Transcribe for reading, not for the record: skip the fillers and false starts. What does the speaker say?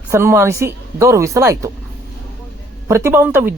ಸನ್ಮಾನಿಸಿ ಗೌರವಿಸಲಾಯಿತು. ಪ್ರತಿಭಾವಂತ.